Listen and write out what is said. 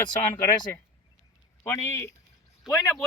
સહન કરે છે, પણ એ કોઈને.